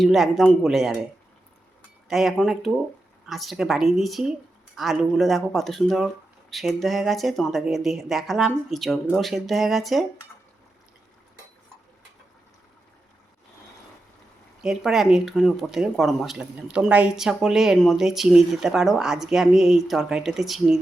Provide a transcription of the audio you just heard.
একদম গলে যাবে। তাই এখন একটু আঁচটাকে বাড়িয়ে দিয়েছি। আলুগুলো দেখো কত সুন্দর সেদ্ধ হয়ে গেছে, তোমাদেরকে দেখালাম। ইঁচড়গুলোও সেদ্ধ হয়ে গেছে। এরপরে আমি একটুখানি ওপর থেকে গরম মশলা দিলাম। তোমরা ইচ্ছা করলে এর মধ্যে চিনি দিতে পারো। আজকে আমি এই তরকারিটাতে চিনি